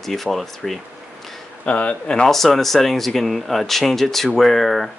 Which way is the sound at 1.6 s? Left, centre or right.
Left.